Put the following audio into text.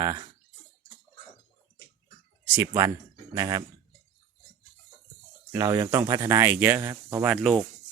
10 วันนะครับ เรายังต้องพัฒนาอีกเยอะครับ เพราะว่าลูก